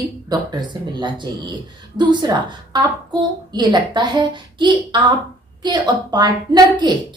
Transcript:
Doctor से मिलना चाहिए। दूसरा, आपको ये लगता है कि आपके और पार्टनर के